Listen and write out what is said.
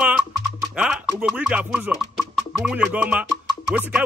Ọma ya ugogbe iji afụ ụzọ bụ nwunye gị ọma wee sị ka.